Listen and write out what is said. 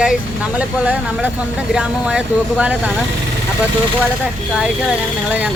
നമ്മളിപ്പോൾ നമ്മുടെ സ്വന്തം ഗ്രാമമായ തൂക്കുപാലത്താണ്. അപ്പോൾ തൂക്കുപാലത്തെ കാഴ്ച നിങ്ങളെ ഞാൻ